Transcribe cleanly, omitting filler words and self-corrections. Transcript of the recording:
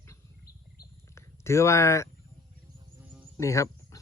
ถือว่า นี่ครับ